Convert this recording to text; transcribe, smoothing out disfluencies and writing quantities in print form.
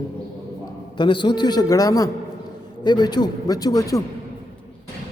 તને શું થયું છે ગળામાં? એ બચ્ચું, બચ્ચું, બચ્ચું.